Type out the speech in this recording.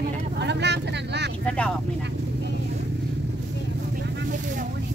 เอาลำล่างขนาดล่าง กระดอกนี่นะ